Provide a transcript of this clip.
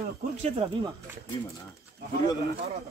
Kurukshetra Bhima. ಭೀಮನ? ದುರ್ಯೋಧನ?